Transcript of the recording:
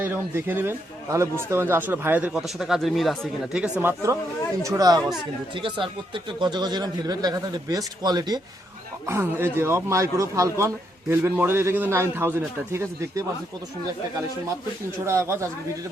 এরকম দেখে নেবেন, তাহলে বুঝতে পারবেন যে আসলে ভাইয়াদের কথার সাথে কাজের মিল আছে কিনা, ঠিক আছে? মাত্র 300 টাকা গজ কিন্তু, ঠিক আছে? আর প্রত্যেকটা গজে গজে এরকম ভেলভেট লেখা থাকে, বেস্ট কোয়ালিটি। এই যে of micro Falcon velvet model, এটা কিন্তু 9000 একটা, ঠিক আছে? দেখতে পাচ্ছেন কত সুন্দর একটা কালেকশন, মাত্র 300 টাকা গজ। আজকে ভিডিওটা।